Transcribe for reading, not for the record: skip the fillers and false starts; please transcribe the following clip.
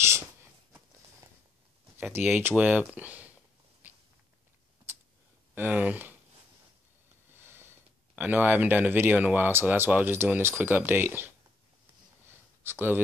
Got the HWeb. I know I haven't done a video in a while, so that's why I was just doing this quick update. This glove